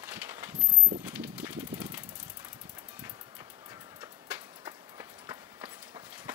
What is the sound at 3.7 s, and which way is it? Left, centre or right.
Clip-clop, centre.